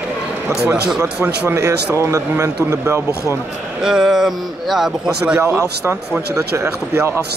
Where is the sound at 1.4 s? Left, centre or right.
Right.